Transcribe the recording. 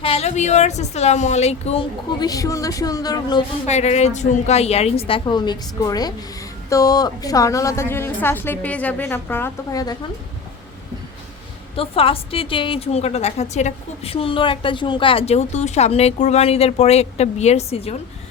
Hello viewers, আসসালামু আলাইকুম। খুবই সুন্দর সুন্দর নতুন প্যাটার্নের ঝুমকা ইয়াররিংস দেখাবো মিক্স করে। তো স্বর্ণলতা জুয়েলার্স আসলেই পেয়ে যাবেন আপনারা। তো ভাইয়া দেখান। তো ফার্স্টে যে এই ঝুমকাটা দেখাচ্ছি, এটা খুব সুন্দর একটা ঝুমকা। যেহেতু সামনে কুরবানিদের পরে একটা বিয়ের সিজন,